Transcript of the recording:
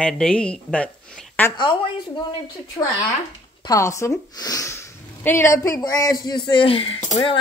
Had to eat, but I've always wanted to try possum. And you know, people ask you, say, well,